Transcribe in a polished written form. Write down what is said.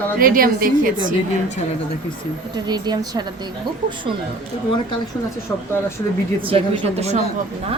Radium দেখিয়েছি। Radium ছাড়াটা দেখাচ্ছি। এটা রেডিয়াম ছাড়া দেখবো, খুব সুন্দর। অনেক কালেকশন আছে, সব তো আর আসলে ভিডিওতে দেখানো ভিডিওতে সম্ভব না।